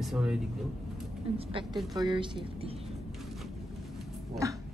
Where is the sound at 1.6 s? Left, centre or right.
Centre.